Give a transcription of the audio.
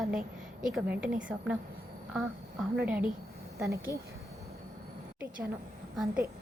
ఇక వెంటనే స్వప్న, అవును డాడీ, తనకి ఇచ్చాను అంతే.